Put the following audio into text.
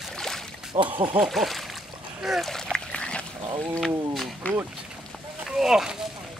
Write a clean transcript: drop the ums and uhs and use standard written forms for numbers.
โอ้โห โอ้ good.